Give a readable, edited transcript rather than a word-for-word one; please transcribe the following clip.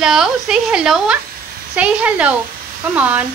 Hello? Say hello, ah. Say hello. Come on.